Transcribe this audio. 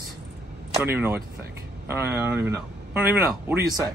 Don't even know what to think. I don't even know. I don't even know. What do you say?